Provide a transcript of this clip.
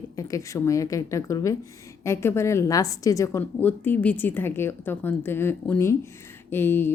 এক এক সময় এক একটা করবে। একেবারে লাস্টে যখন অতি বিচি থাকে তখন উনি এই।